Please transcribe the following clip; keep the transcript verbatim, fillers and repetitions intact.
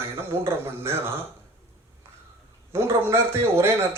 மூன்றரை மணி நேரம், மூன்றரை மணி நேரத்தையும் ஒரே நேரத்தில்.